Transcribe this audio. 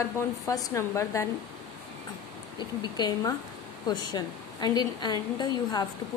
On first number, then it became a question, and in end you have to put.